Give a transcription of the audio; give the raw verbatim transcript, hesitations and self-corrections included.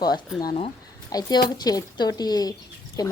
కోస్తున్నాను. అయితే ఒక చేతితోటి.